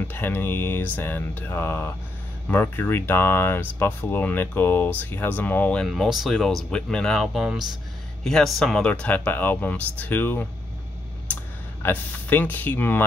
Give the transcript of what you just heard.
Pennies and Mercury dimes, Buffalo nickels. He has them all in mostly those Whitman albums. He has some other type of albums too. I think he might.